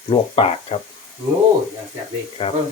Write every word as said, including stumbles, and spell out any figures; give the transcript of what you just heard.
ลวกปากครับ โอ้อย่างแซ่บเลย ครับ